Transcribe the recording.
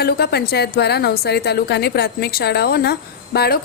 તાલુકા પંચાયત દ્વારા નવસારી તાલુકાની પ્રાથમિક શાળાઓના બાળકો.